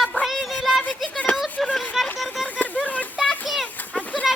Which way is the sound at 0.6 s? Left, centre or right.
Centre.